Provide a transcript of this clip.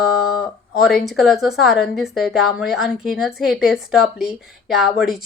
Orange कलरचं सारण दिसतंय, त्यामुळे आणखीनच हे टेस्ट आपली या वडीची.